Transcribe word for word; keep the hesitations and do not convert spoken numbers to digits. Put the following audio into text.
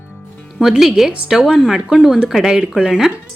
ಮೊದಲಿಗೆ stove on ಮಾಡಿಕೊಂಡು ಒಂದು ಕಡಾಯಿ ಇಟ್ಕೊಳ್ಳೋಣ.